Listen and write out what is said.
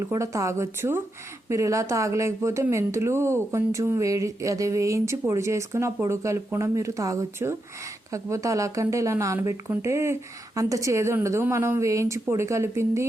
కూడా తాగొచ్చు. మీరు ఇలా తాగలేకపోతే మెంతులు కొంచెం వేయించి పొడి చేసుకుని ఆ పొడి కలుపుకుండా మీరు తాగొచ్చు. కాకపోతే అలా కంటే ఇలా నానబెట్టుకుంటే అంత చేదు ఉండదు. మనం వేయించి పొడి కలిపింది.